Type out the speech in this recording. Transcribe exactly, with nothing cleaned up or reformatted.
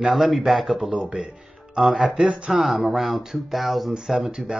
Now let me back up a little bit. Um, at this time, around two thousand seven, two thousand.